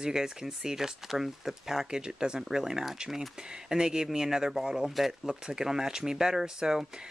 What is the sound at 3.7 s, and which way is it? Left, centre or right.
Speech, centre.